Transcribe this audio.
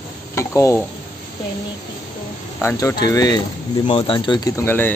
Kiko. Denny Kiko. Tancho dhewe. Ndi mau Tancho iki tunggale.